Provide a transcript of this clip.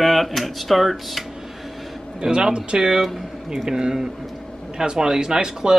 That, and it starts. It goes out the tube. You can. It has one of these nice clips.